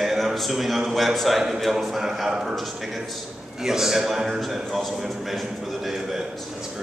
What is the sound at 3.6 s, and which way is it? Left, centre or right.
A man's voice, centre.